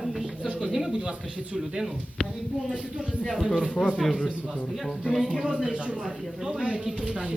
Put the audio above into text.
Сашко, зніми, будь ласка, ще цю людину. Они полностью тоже связаны. Фотографувати я вже Будь ласка, як сфотографував. Религиозная еще мафия, Хто ви, на якій підставі?